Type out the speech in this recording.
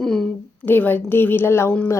देवीला लावून.